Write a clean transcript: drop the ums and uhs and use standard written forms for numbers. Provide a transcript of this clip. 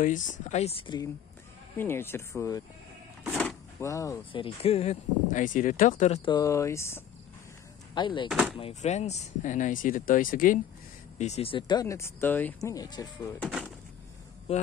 Toys, ice cream, miniature food. Wow, very good. I see the doctor toys. I like it, my friends. And I see the toys again. This is a donuts toy, miniature food.